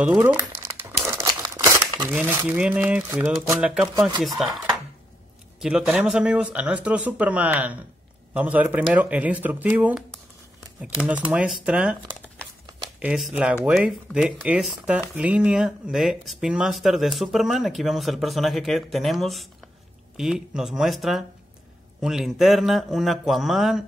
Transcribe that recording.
Duro. Aquí viene, aquí viene. Cuidado con la capa, aquí está. Aquí lo tenemos, amigos, a nuestro Superman. Vamos a ver primero el instructivo. Aquí nos muestra, es la wave de esta línea de Spin Master de Superman. Aquí vemos el personaje que tenemos y nos muestra un linterna, un Aquaman.